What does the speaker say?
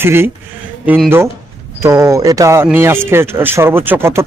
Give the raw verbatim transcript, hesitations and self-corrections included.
Three Indo. তো এটা নিয়ে আজকে সর্বোচ্চ কত?